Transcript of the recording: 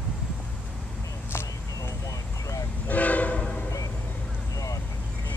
301 track.